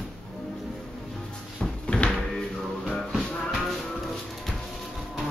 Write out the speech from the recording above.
They know that Santa.